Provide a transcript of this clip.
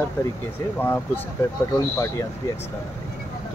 तरीके से वहाँ कुछ पेट्रोलिंग पार्टियाँ भी एक्स्ट्रा लगाई।